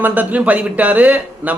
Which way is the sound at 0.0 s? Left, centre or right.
Right.